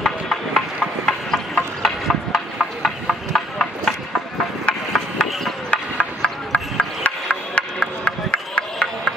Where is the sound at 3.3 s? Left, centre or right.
Centre.